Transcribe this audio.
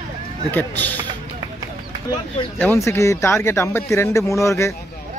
Wicket. எம்எம்சிக்கு target 52 3 ஓவருக்கு.